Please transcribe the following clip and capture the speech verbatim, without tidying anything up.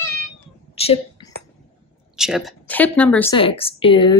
Chip, chip. Tip number six is